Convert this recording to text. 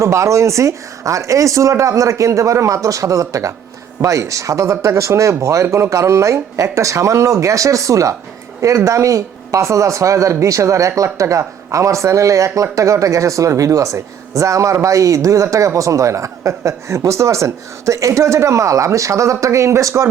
12 ইঞ্চি। আর এই চুলাটা আপনারা কিনতে পারেন মাত্র 7,000 টাকা। ভাই, 7,000 টাকা শুনে ভয়ের কোনো কারণ নাই। একটা সামান্য গ্যাসের চুলা, এর দামই 5,000, 6,000, 20,000, 1 লাখ টাকা। আমার চ্যানেলে 1 লাখ টাকা একটা গ্যাসের চুলার ভিডিও আছে, যা আমার ভাই 2,000 টাকা পছন্দ হয় না, বুঝতে পারছেন তো? এটা হচ্ছে একটা মাল, আপনি 7,000 টাকা ইনভেস্ট করবেন।